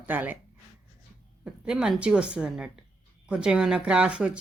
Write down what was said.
వత్తాలి, వస్తే మంచిగా వస్తుంది అన్నట్టు. కొంచెం ఏమైనా క్రాస్ వచ్చి.